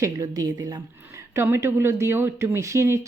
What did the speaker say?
সেগুলো দিয়ে দিলাম। টমেটোগুলো দিয়েও একটু মিশিয়ে নিচ্ছি।